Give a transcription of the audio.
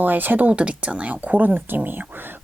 섀도우들 있잖아요. 그런 느낌이에요.